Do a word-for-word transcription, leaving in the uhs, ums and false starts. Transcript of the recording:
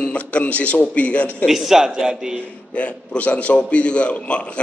Neken si Shopee kan. Bisa jadi. Ya, perusahaan Shopee juga.